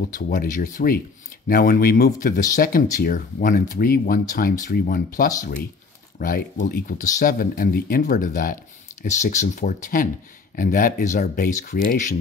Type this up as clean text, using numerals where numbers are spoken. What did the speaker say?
To what is your 3? Now, when we move to the second tier, 1 and 3, 1 times 3, 1 plus 3, right, will equal to 7. And the invert of that is 6 and 4, 10. And that is our base creation.